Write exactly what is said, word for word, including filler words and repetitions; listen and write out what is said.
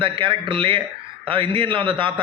கேரக்டர்லேயே, அதாவது இந்தியனில் வந்த தாத்தா.